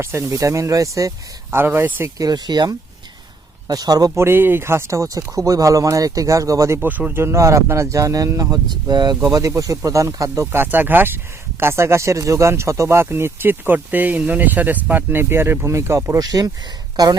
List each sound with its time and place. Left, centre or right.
0.0 s speech: right
1.5 s speech: right
2.1 s speech: right
4.1 s speech: right
6.7 s speech: centre; by 8.5 s right
8.7 s speech: right
9.6 s speech: right
10.4 s speech: right
16.1 s speech: right